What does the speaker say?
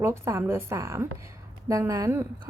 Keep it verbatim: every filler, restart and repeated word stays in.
ลบ สาม เหลือ สาม ดังนั้น